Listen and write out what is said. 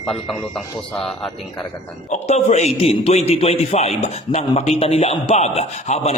Palutang-lutang po sa ating karagatan. October 18, 2025, nang makita nila ang bag habang